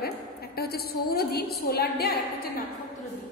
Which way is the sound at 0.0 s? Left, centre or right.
Left.